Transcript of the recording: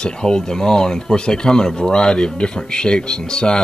That hold them on. And of course they come in a variety of different shapes and sizes.